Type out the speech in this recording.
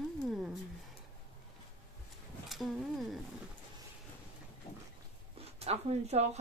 এখন চলো।